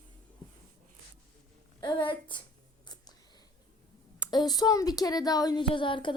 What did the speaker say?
Evet. Son bir kere daha oynayacağız arkadaşlar.